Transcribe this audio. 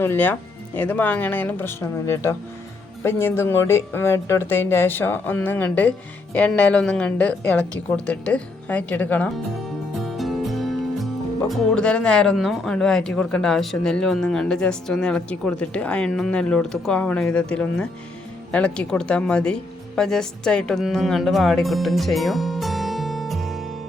ഇല്ല, ഏത് മാങ്ങയാണെങ്കിലും പ്രശ്നമൊന്നുമില്ല കേട്ടോ. അപ്പം ഇനി ഇതും കൂടി ഇട്ട് കൊടുത്തതിന് ശേഷം ഒന്നും കണ്ട് എണ്ണയിലൊന്നും കണ്ട് ഇളക്കി കൊടുത്തിട്ട് വഴറ്റിയെടുക്കണം. അപ്പോൾ കൂടുതൽ നേരമൊന്നും അങ്ങോട്ട് വഴറ്റി കൊടുക്കേണ്ട ആവശ്യമൊന്നുമില്ല. ഒന്നും കണ്ട് ജസ്റ്റ് ഒന്ന് ഇളക്കി കൊടുത്തിട്ട് ആ എണ്ണ ഒന്ന് എല്ലായിടത്തേക്കും ആവണ വിധത്തിലൊന്ന് ഇളക്കി കൊടുത്താൽ മതി. അപ്പോൾ ജസ്റ്റായിട്ടൊന്നും കണ്ട് വാടി കിട്ടും ചെയ്യും.